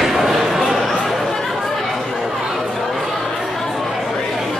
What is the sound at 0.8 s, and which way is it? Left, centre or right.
Chatter, centre.